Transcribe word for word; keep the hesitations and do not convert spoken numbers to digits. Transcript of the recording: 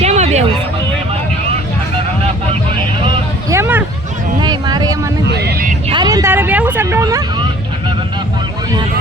કેમાં બેવું? એમાં નહીં, મારે એમાં નથી બેવું. આર્યન, તારે બેવું સગડોળમાં? ના.